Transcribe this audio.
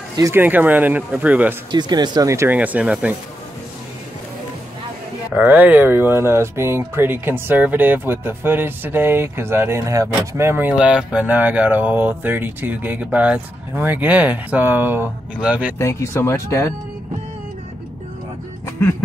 She's gonna come around and approve us. She's gonna still need to ring us in, I think. All right, everyone, I was being pretty conservative with the footage today because I didn't have much memory left, but now I got a whole 32 gigabytes and we're good. So we love it. Thank you so much, Dad.